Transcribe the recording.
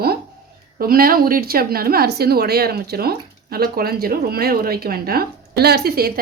ரொம்ப நேரம் ஊறிடுச்சு அப்படின்னாலுமே அரிசி வந்து உடைய ஆரம்பிச்சிடும், நல்லா குழஞ்சிரும். ரொம்ப நேரம் ஊற வைக்க வேண்டாம். எல்லா அரிசி.